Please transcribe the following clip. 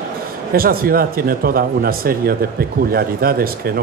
Esa ciudad tiene toda una serie de peculiaridades que no